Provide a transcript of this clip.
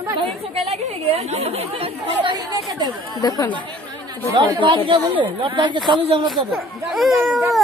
देखो ना। लट काट के बोले, लट काट के चली जाओ ना।